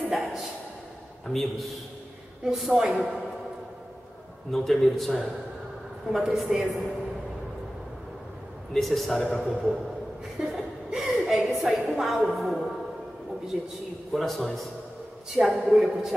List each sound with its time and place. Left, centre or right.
0.1 s a sound: centre
1.2 s a man's voice: centre
4.5 s a man's voice: centre
8.7 s a man's voice: centre
10.4 s chuckle: centre
13.5 s a man's voice: centre
14.1 s a man's voice: centre